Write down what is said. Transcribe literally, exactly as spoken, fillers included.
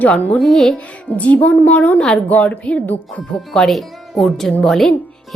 জন্ম নিয়ে জীবন মরণ আর গর্ভের দুঃখ ভোগ করে। অর্জুন বলেন,